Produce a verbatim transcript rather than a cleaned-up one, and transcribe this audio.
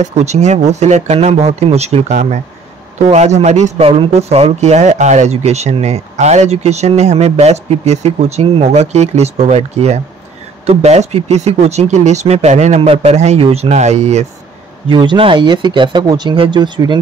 Coaching है वो select करना बहुत ही मुश्किल काम है। तो आज हमारी इस प्रॉब्लम को सॉल्व किया है are education ने। Are education ने हमें best PPSC coaching Moga की एक लिस्ट प्रोवाइड की है। तो best PPSC coaching की लिस्ट में पहले नंबर पर है योजना आईएएस। योजना आईएएस एक ऐसा कोचिंग है जो स्टूडेंट।